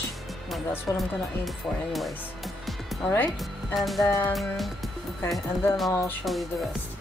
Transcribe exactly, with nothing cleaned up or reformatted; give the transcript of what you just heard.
Well, that's what I'm gonna aim for anyways. All right, and then, okay, and then I'll show you the rest.